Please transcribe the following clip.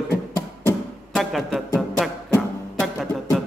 Taca, ta, ta, taca, taca, ta, ta.